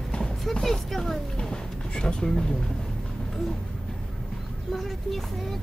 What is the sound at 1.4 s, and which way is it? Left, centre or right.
Music, left.